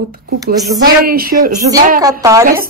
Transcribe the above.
Вот кукла живая еще, живая. Все катали.